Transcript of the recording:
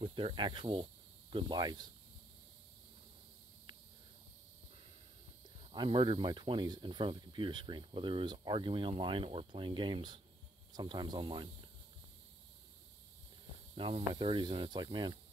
With their actual good lives. I murdered my 20s in front of the computer screen, whether it was arguing online or playing games, sometimes online. Now I'm in my 30s and it's like, man,